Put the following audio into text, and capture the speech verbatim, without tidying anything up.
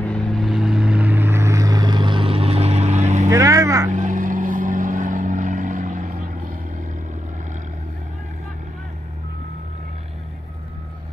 Get over!